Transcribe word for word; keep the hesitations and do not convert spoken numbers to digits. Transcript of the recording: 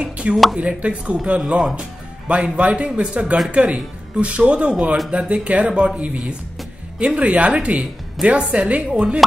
iQube electric scooter launch by inviting Mister Gadkari to show the world that they care about E Vs, in reality, they are selling only